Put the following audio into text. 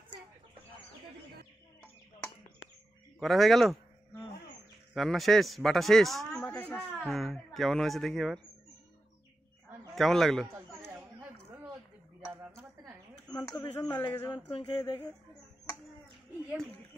করা হয়ে গেল? রান্না শেষ, বাটা শেষ? বাটা শেষ। হুম, কেমন হয়েছে দেখি এবার, কেমন লাগলো? আমার তো ভীষণ ভালো লেগেছে, তুমি খেয়ে দেখে।